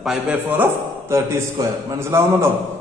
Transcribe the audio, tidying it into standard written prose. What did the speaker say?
Pi by 4 of 30 square. മനസ്സിലാവുന്നുണ്ടോ?